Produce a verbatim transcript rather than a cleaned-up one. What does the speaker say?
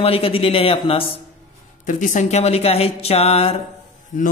मालिका दिलेली आहे आपणास, तर ती संख्या मालिका आहे चार.